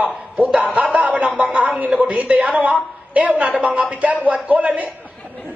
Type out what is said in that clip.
පුතා කතාව නම් මං අහන් ඉන්නකොට හිත යනවා. ඒ වුණාට මං අපි කැපුවත් කොළනේ.